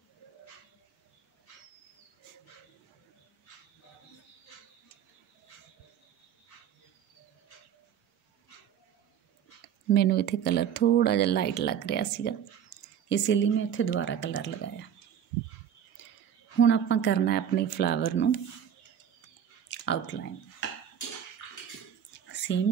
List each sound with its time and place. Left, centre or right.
9.9 s speech: centre
12.7 s a sound: left
13.1 s speech: left
16.5 s speech: left
19.7 s a sound: left
20.6 s dishes: left
22.3 s whispering: centre